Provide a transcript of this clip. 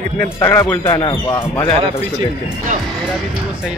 कितने तगड़ा बोलता है ना, वाह मजा आ जाता है उसको देख के। मेरा भी तो वो सही।